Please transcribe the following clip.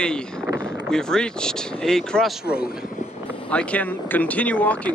We've reached a crossroad. I can continue walking.